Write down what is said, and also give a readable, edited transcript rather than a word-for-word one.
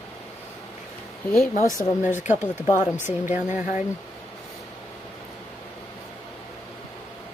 He ate most of them. There's a couple at the bottom. See him down there hiding?